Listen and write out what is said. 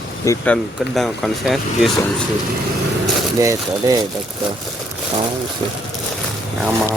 Return કરી દઉં કણ છે જેસન છે બે તો રે ડૉક્ટર. હા છે આમાં.